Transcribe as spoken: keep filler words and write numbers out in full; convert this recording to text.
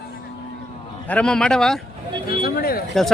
ಆರಾಮ ಮಾಡವ ಕೆಲಸ.